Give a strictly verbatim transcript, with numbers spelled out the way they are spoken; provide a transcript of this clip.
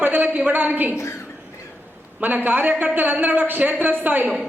ప్రజలకు ఇవ్వడానికి మన కార్యకర్తలందరూ కూడా క్షేత్రస్థాయిలో.